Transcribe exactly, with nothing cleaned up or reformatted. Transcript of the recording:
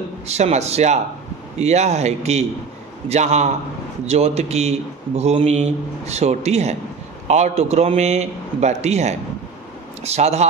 समस्या यह है कि जहां जोत की भूमि छोटी है और टुकड़ों में बटी है। साधारण।